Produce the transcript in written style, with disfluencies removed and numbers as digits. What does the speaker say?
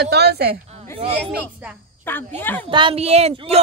Entonces. Sí, es mixta. También. También.